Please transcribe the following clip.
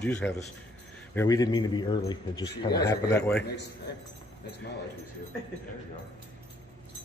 Do have us. Yeah, we didn't mean to be early. It just kind of happened that way. Makes my life easier. There you go.